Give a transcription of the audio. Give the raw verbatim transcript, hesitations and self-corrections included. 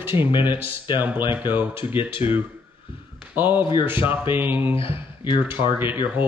fifteen minutes down Blanco to get to all of your shopping, your Target, your whole.